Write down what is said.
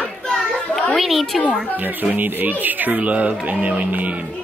We need two more. Yeah, so we need H True Love, and then we need.